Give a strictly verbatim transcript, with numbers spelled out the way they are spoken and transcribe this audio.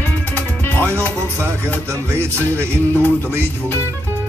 Hajnalban felkeltem, vécére indultam, így volt.